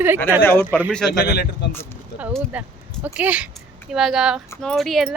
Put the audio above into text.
ಅದೇ ಅವ್ರ permission. Letter ತಂದು. ಹೌದಾ? ಓಕೆ, ಇವಾಗ ನೋಡಿ ಎಲ್ಲ.